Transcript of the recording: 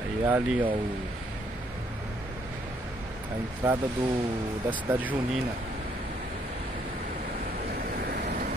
E ali, ó, a entrada da cidade junina.